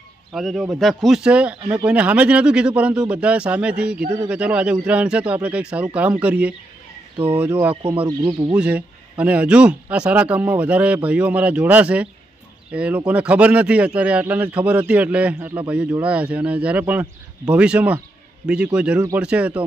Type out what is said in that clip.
આજે જો બધા ખુશ છે. અમે કોઈને સામેથી નહોતું કીધું, પરંતુ બધાએ સામેથી કીધું હતું કે ચલો આજે ઉત્તરાયણ છે તો આપણે કંઈક સારું કામ કરીએ. તો જો આખું અમારું ગ્રુપ ઊભું છે અને હજુ આ સારા કામમાં વધારે ભાઈઓ અમારા જોડાશે. એ લોકોને ખબર નથી, અત્યારે આટલાને જ ખબર હતી એટલે આટલા ભાઈઓ જોડાયા છે. અને જ્યારે પણ ભવિષ્યમાં બીજી કોઈ જરૂર પડશે તો.